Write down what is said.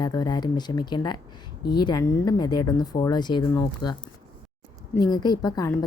ഇല്ലാത്തവരാരും വിഷമിക്കേണ്ട. ഈ രണ്ട് മെത്തേഡൊന്ന് ഫോളോ ചെയ്ത് നോക്കുക. നിങ്ങൾക്ക് ഇപ്പോൾ കാണുമ്പോൾ.